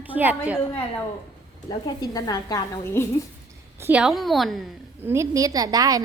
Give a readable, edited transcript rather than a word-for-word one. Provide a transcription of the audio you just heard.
เครียด เราไม่รู้ไงเราแค่จินตนาการเอาเอง เขียวหม่นนิดๆอะได้.